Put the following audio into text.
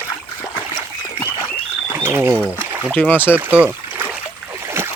ও, পুঁটি মাছের তো।